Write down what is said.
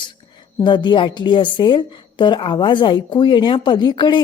नदी आटली असेल तर आवाज ऐकू येण्यापलीकडे.